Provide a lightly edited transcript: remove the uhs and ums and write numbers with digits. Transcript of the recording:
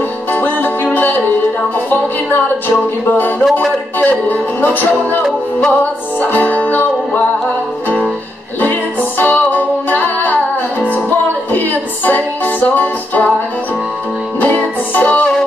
Well, if you let it, I'm a funky, not a junkie, but I know where to get it. No trouble, no fuss, I know why. It's so nice, I wanna hear the same songs twice. And it's so